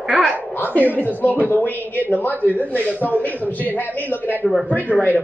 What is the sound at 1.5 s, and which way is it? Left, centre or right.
Speech, left.